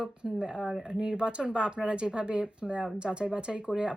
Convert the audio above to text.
নির্বাচন বা আপনারা যেভাবে যাচাই বাছাই করে।